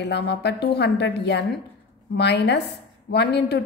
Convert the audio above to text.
அப்போ 200n minus 1 into.